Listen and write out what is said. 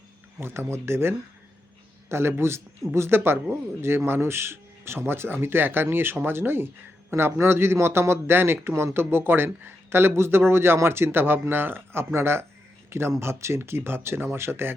মতামত দেবেন, তাহলে বুঝতে পারবো যে মানুষ, সমাজ, আমি তো একা নিয়ে সমাজ নই, মানে আপনারা যদি মতামত দেন, একটু মন্তব্য করেন, তাহলে বুঝতে পারবো যে আমার চিন্তাভাবনা আপনারা কীরকম ভাবছেন, কী ভাবছেন, আমার সাথে।